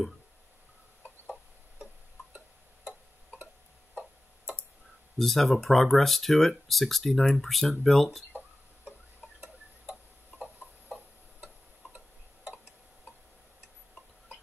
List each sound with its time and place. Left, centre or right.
5.2 s speech: centre